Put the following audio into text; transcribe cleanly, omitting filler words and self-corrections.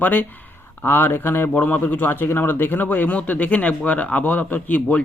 পারে। আর এখানে বড় মাপের কিছু আছে কিনা আমরা দেখে নেবো। এই মুহূর্তে দেখে নিন একবার আবহাওয়া দপ্তর কী বলছে।